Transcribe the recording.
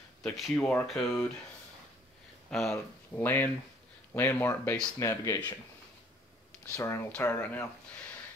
The QR code, landmark-based navigation. Sorry, I'm a little tired right now.